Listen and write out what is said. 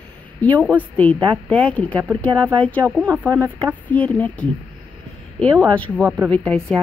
E eu gostei da técnica porque ela vai de alguma forma ficar firme aqui. Eu acho que vou aproveitar esse